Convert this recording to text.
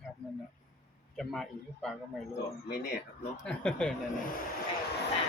ครับนั่นนะ จะมาอีกหรือเปล่าก็ไม่รู้ ก็ไม่แน่ครับเนาะ นั่นนะ สา